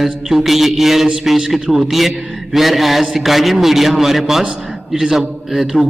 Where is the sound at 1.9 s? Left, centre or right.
Centre.